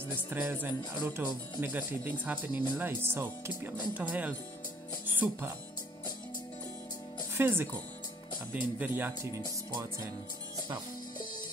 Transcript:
The stress and a lot of negative things happening in life. So keep your mental health super. Physical, I've been very active in sports and stuff.